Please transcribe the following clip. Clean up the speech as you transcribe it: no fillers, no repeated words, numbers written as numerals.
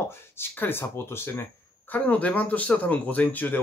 しっかりサポートしてね、彼の出番としては多分午前中で。